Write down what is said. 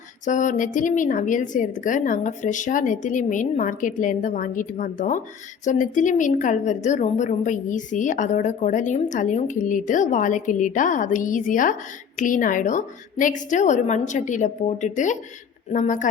So நெத்திலி மீன் அவியல் செய்கிறதுக்கு நாங்கள் ஃப்ரெஷ்ஷாக நெத்திலி மீன் மார்க்கெட்லேருந்து வாங்கிட்டு வந்தோம். ஸோ நெத்திலி மீன் கழுவுறது ரொம்ப ரொம்ப ஈஸி. அதோட குடலையும் தலையும் கிள்ளிட்டு வாலை கிள்ளிட்டா அது ஈஸியாக க்ளீன் ஆகிடும். நெக்ஸ்ட்டு ஒரு மண் சட்டியில் போட்டுட்டு நம்ம.